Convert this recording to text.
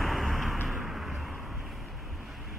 (no speech)